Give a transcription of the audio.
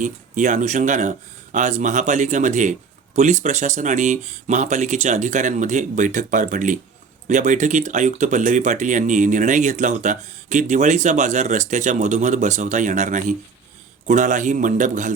या अनुषंगानं आज महापालिकेमध्ये पोलीस प्रशासन आणि महापालिकेच्या अधिकाऱ्यांमध्ये बैठक पार पडली. या बैठकीत आयुक्त पल्लवी पाटील यांनी निर्णय घेतला होता की दिवाळीचा बाजार रस्त्याच्या मधोमध बसवता येणार नाही. कुणालाही मंडप घालता.